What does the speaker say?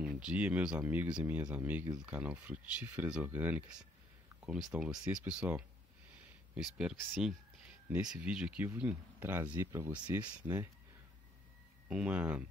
Bom dia, meus amigos e minhas amigas do canal Frutíferas Orgânicas. Como estão vocês, pessoal? Eu espero que sim. Nesse vídeo aqui eu vim trazer para vocês, né, uma